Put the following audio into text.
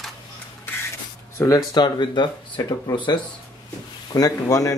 So let's start with the setup process. Connect one end.